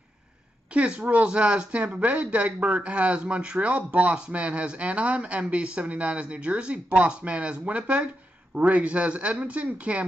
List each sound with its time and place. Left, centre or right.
0.7 s speech: right